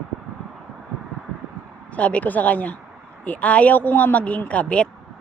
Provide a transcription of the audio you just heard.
Sabi ko sa kanya, ayaw ko nga maging kabit.